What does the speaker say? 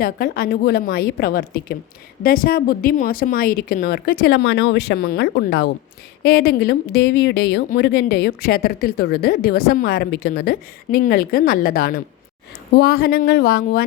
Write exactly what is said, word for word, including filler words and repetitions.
അനുകൂലമായി പ്രവർത്തിക്കും. ദശാബുദ്ധി മോശമായിരിക്കുന്നവർക്ക് ചില മനോവിഷമങ്ങൾ ഉണ്ടാവും. ഏതെങ്കിലും ദേവിയുടെയോ മുരുകന്റെയോ ക്ഷേത്രത്തിൽ തൊഴുത് ദിവസം ആരംഭിക്കുന്നത് നിങ്ങൾക്ക് നല്ലതാണ്. വാഹനങ്ങൾ വാങ്ങുവാൻ.